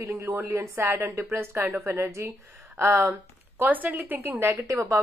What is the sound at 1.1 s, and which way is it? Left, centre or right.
Speech, right.